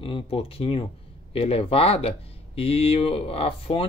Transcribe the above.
Um pouquinho elevada e a fonte.